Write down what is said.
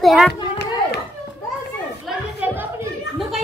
हैं।